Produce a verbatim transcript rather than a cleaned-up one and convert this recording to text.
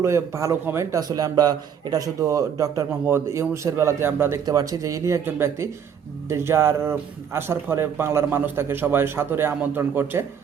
ভালো কমেন্ট। আসলে আমরা এটা শুধু ডক্টর মোহাম্মদ ইউনূসের বেলাতে আমরা দেখতে পাচ্ছি যে ইনি একজন ব্যক্তি যার আসার ফলে বাংলার মানুষ তাকে সবাই সাদরে আমন্ত্রণ করছে।